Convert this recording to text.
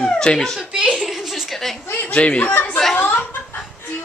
Jamie. Just kidding. Jamie. Wait, Do you want a song? Do you